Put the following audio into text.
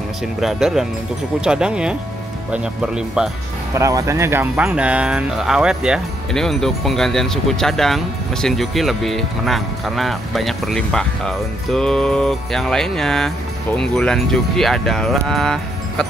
Mesin Brother, dan untuk suku cadangnya banyak berlimpah. Perawatannya gampang dan awet ya. Ini untuk penggantian suku cadang, mesin Juki lebih menang karena banyak berlimpah. Untuk yang lainnya, keunggulan Juki adalah